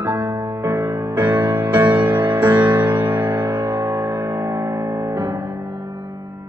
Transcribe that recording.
(no speech)